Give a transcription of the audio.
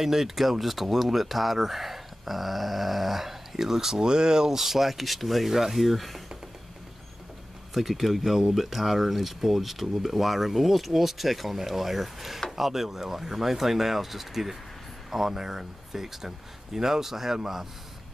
I need to go just a little bit tighter. It looks a little slackish to me right here. I think it could go a little bit tighter and needs to pull just a little bit wider, but we'll check on that later. I'll deal with that later. Main thing now is just to get it on there and fixed. And you notice I had my